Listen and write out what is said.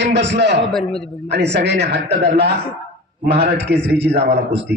बसलं आणि सगळ्यांनी हट्ट धरला, महाराष्ट्र केसरीची आम्हाला कुस्ती.